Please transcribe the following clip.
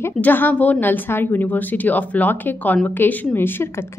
जहां वो नलसार university of law के कॉन्वोकेशन में शिरकत।